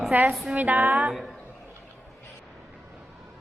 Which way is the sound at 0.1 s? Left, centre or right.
Right.